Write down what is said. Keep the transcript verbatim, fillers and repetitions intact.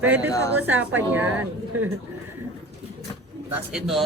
Pwede pag-usapan yan. Tapos ito,